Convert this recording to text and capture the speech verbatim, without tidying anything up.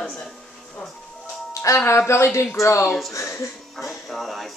Is it? Uh, Bentley didn't grow. Two years ago, I thought I.